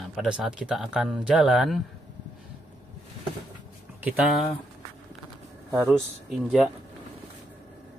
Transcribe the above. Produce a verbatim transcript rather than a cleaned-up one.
Nah, pada saat kita akan jalan, kita harus injak.